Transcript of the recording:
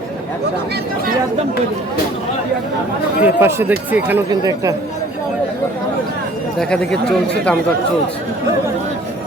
এ পাশে দেখছি এখানেও কিন্তু একটা দেখা দেখি চলছে, দাম দর চলছে।